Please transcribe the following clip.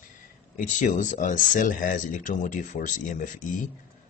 It shows a cell has electromotive force EMF E.